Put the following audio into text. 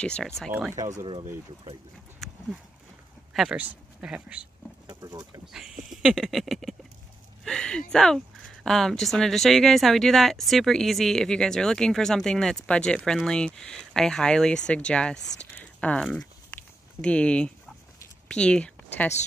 She starts cycling. All the cows that are of age are pregnant. Heifers. They're heifers. Heifers or cows. So, just wanted to show you guys how we do that. Super easy. If you guys are looking for something that's budget friendly, I highly suggest the pee test.